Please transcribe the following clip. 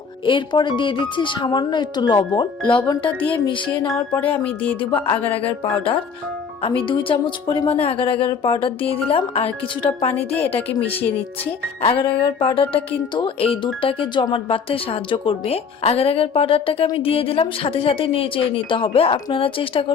এরপরে দিয়ে দিচ্ছি সামান্য একটু লবণ। লবণটা দিয়ে মিশিয়ে নেওয়ার পরে আমি দিয়ে দিব agar agar powder. আমি 2 চামচ পরিমাণে agar agar powder দিয়ে দিলাম আর কিছুটা পানি দিয়ে এটাকে মিশিয়ে নিচ্ছি। আগার আগার পাউডারটা কিন্তু এই দুধটাকে জমাট বাঁধতে সাহায্য করবে। আগার আগার পাউডারটাকে আমি দিয়ে দিলাম, সাথে সাথে নিয়ে চেয়ে নিতে হবে। আপনারা চেষ্টা করবেন।